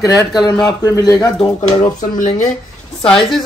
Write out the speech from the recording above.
Red colour में आपको मिलेगा, दो कलर ऑप्शन मिलेंगे। साइजेस।